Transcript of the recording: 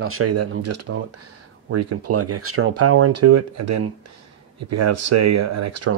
I'll show you that in just a moment, where you can plug external power into it, and then if you have, say, an external